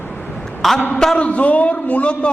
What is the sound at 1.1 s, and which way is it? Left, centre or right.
A man's voice, left.